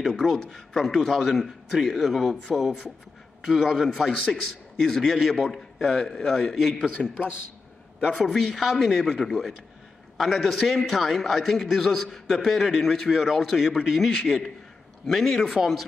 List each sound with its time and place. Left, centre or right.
0.2 s a man's voice: centre
3.4 s a man's voice: centre
4.3 s a man's voice: centre
6.9 s a man's voice: left
8.1 s a man's voice: centre